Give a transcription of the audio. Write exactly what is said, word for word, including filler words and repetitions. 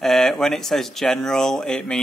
Uh, when it says general, it means